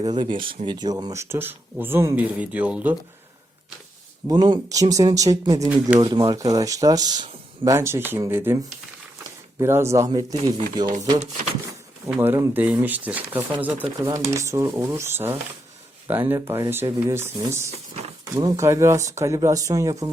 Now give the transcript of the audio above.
Bir video olmuştur. Uzun bir video oldu. Bunu kimsenin çekmediğini gördüm arkadaşlar. Ben çekeyim dedim. Biraz zahmetli bir video oldu. Umarım değmiştir. Kafanıza takılan bir soru olursa benle paylaşabilirsiniz. Bunun kalibrasyon yapılması